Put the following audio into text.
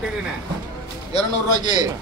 200 ரூபாய்க்கு.